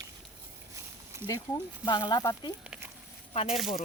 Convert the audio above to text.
দেখুন বাংলা পাতি পানের বড়।